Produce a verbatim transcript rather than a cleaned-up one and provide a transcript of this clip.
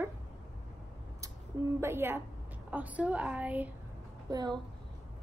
But yeah, also I will.